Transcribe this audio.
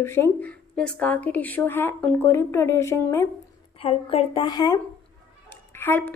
जो स्कार के टिश्यू है उनको रिप्रोड्यूसिंग में हेल्प करता है। हेल्प।